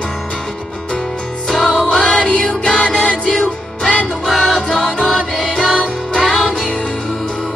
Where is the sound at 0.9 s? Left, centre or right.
Left.